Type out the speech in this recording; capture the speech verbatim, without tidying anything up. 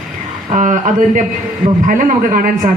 ആ, അതിന്റെ ഫലം നമുക്ക് കാണാൻ സാധിക്കും.